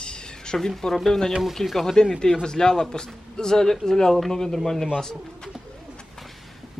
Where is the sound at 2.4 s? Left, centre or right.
Centre.